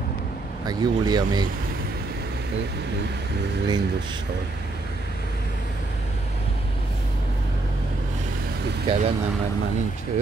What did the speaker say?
Meg Júlia még Lindussal. Itt kell lennem, mert már nincs.